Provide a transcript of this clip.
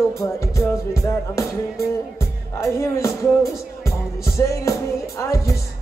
But it tells me that I'm dreaming. I hear his ghost, all they say to me, I just.